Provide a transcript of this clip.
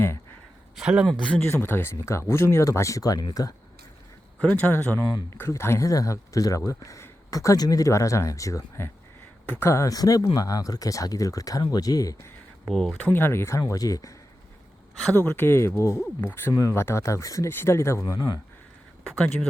예. 살려면 무슨 짓을 못하겠습니까? 오줌이라도 마실 거 아닙니까? 그런 차원에서 저는 그렇게 당연히 해야 생각 들더라고요. 북한 주민들이 말하잖아요, 지금. 예. 북한 수뇌부만 그렇게 자기들 그렇게 하는 거지, 뭐 통일하려고 이렇게 하는 거지, 하도 그렇게 뭐 목숨을 왔다 갔다 시달리다 보면은 북한 주민들.